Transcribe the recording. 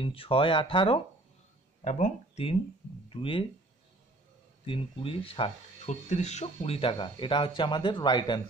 6 18 এবং 3 2 3 20 60, 3620 টাকা। এটা হচ্ছে আমাদের রাইট অ্যান্সার।